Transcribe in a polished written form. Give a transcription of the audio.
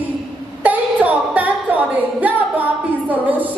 သိန်းကျော် သန်းကျော်တွေ ရသွားပြီဆိုလို့ရှ